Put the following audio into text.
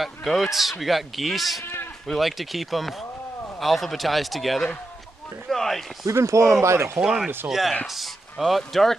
Goats, we got geese. We like to keep them alphabetized together. Nice. We've been pulling them by the horn this whole time. Oh, dark.